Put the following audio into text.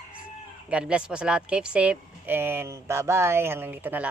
God bless po sa lahat. Keep safe and bye-bye. Hanggang dito na lang.